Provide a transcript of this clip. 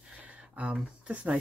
Just nice.